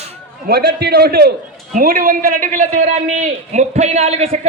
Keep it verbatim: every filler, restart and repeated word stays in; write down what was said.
మొదటి రౌండ్ మూడు వందల అడుగుల దూరాన్ని ముప్పై నాలుగు సెకండ్లు.